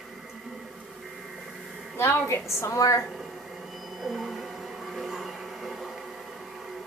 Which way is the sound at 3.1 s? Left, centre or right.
Centre.